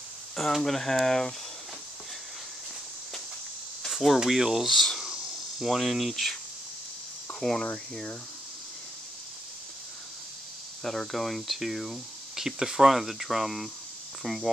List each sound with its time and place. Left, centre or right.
0.4 s speech: centre
3.8 s cricket: centre
4.3 s speech: centre
7.3 s speech: centre
10.8 s speech: centre